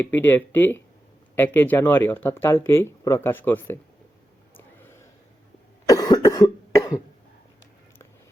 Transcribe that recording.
পিডিএফটি 1 জানুয়ারি অর্থাৎ কালকেই প্রকাশ করছে।